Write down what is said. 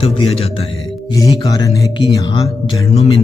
दिया जाता है। यही कारण है कि यहाँ झरनों में।